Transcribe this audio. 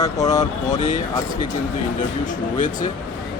করার পরে আজকে কিন্তু ইন্টারভিউ শুরু হয়েছে।